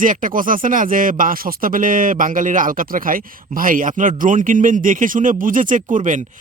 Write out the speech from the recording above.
যে একটা কথা আছে না যে সস্তা পেলে বাঙালিরা আলকাতরা খায়, ভাই আপনারা ড্রোন কিনবেন দেখে শুনে বুঝে চেক করবেন।